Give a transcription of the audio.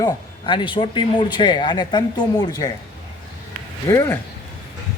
જો આની સોટી મૂળ છે, આને તંતુ મૂળ છે, જોયું ને?